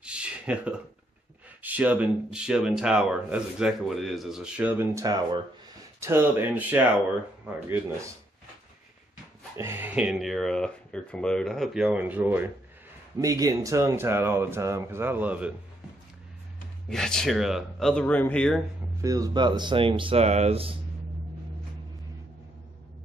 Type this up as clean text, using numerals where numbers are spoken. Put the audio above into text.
Shubbing tower. That's exactly what it is. It's a shubbing tower. Tub and shower. My goodness. And your commode. I hope y'all enjoy me getting tongue-tied all the time because I love it. Got your other room here. Feels about the same size.